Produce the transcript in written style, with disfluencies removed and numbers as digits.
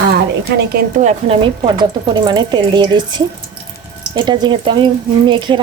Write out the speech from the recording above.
আর এখানে কিন্তু এখন আমি পর্যাপ্ত পরিমাণে তেল দিয়ে দিচ্ছি। এটা যেহেতু আমি মেখে।